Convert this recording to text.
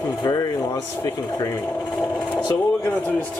Very nice, thick and creamy. So what we're going to do is